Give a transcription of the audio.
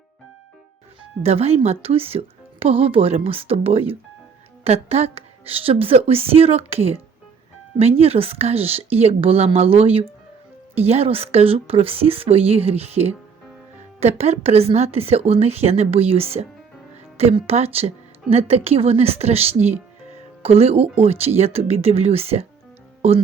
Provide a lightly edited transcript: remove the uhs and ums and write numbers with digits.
Давай, матусю, поговоримо з тобою. Та так, щоб за усі роки мені розкажеш, як була малою, я розкажу про всі свої гріхи. Тепер признатися у них я не боюся, тим паче не такі вони страшні, коли у очі я тобі дивлюся.